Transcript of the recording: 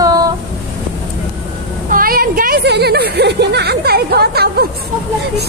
Oh, ayan guys, yun yung inaantay ko. Tapos,